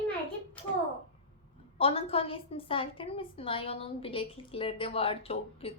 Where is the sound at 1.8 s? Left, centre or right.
Centre.